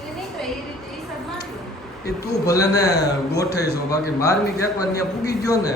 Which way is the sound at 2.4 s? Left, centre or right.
Centre.